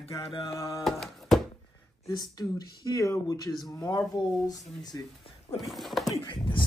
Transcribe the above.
I got this dude here, which is Marvel's. Let me see. Let me pick this.